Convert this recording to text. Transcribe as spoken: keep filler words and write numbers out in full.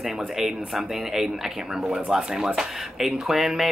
Name was Aiden something. Aiden, I can't remember what his last name was. Aiden Quinn, maybe?